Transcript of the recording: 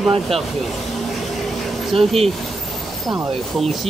投票，所以去百货公司。